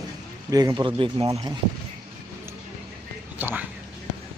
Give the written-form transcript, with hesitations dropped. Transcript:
बेगमपुरात बी एक मॉल आहे. चला.